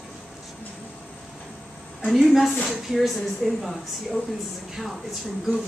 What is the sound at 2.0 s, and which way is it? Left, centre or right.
Speech, centre.